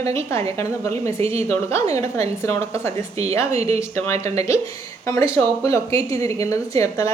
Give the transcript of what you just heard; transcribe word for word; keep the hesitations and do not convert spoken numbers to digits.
ഉണ്ടെങ്കിൽ താഴെ കാണുന്ന നമ്പറിൽ മെസ്സേജ് ചെയ്തോളുക. നിങ്ങളുടെ ഫ്രണ്ട്സിനോടൊക്കെ സജസ്റ്റ് ചെയ്യുക. വീഡിയോ ഇഷ്ടമായിട്ടുണ്ടെങ്കിൽ. നമ്മുടെ ഷോപ്പ് ലൊക്കേറ്റ് ചെയ്തിരിക്കുന്നത് ചേർത്തല.